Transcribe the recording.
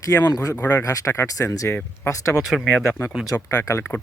কি এমন ঘোড়ার ঘাসটা কাটছেন যে 5টা বছর মেয়াদে আপনার কোনো জবটা কালেক্ট করতে?